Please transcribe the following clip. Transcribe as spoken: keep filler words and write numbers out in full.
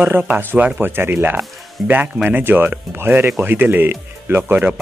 ଲକରର password ପଚାରିଲା। Bank manager ଭୟରେ କହିଦେଲେ ଲକରର।